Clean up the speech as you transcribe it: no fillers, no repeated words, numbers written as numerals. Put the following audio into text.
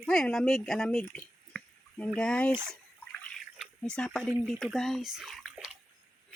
Ay, ang lamig, ang lamig. Yan guys. May sapa din dito guys.